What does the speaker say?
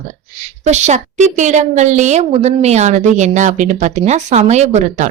இப்ப சக்தி பீடங்கள்லயே முதன்மையானது என்ன அப்படின்னு பாத்தீங்கன்னா சமயபுரத்தாள்.